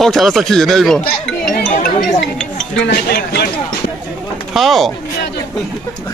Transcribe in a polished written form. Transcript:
Khok chara sakhi ne ibo. Hao.